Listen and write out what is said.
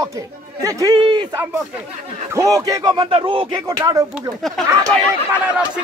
देखि चाम्बके ठोकेको भन्दा रोकेको टाढो पुग्यो। अब एक पाला रक्सी।